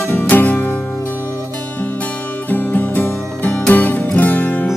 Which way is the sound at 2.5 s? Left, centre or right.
Left.